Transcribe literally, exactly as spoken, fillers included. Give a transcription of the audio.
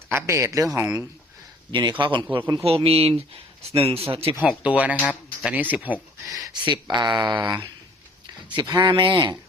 อัปเดตเรื่องของ อยู่ในข้อของครูคุณครูมีหนึ่งสิบหกตัวนะครับ ตอนนี้สิบหก สิบอ่า สิบห้าแม่